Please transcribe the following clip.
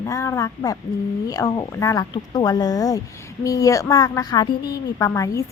น่ารักแบบนี้ โอ้โห น่ารักทุกตัวเลย มีเยอะมากนะคะที่นี่มีประมาณ